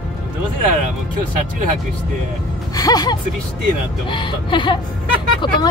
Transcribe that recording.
どうせならもう今日車中泊して釣りしてえなって思ったんだ。ここま。